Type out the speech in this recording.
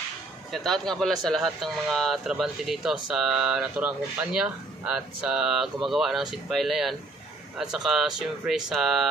Shout out nga pala sa lahat ng mga trabante dito sa naturang kumpanya at sa gumagawa ng sheet pile na yan. At saka siyempre sa